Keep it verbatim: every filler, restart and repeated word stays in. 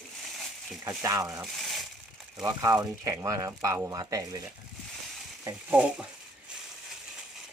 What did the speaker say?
กินข้าวเจ้านะครับ แต่ว่าข้าวนี่แข็งมากนะครับปลาหัวหมาแตกเลยเนี่ย แข็งโป๊ก